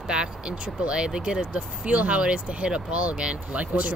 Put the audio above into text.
Back in AAA. They get to feel how it is to hit a ball again. Like what